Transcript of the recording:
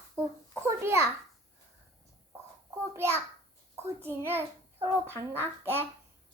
코비야, 코지는 서로 반갑게.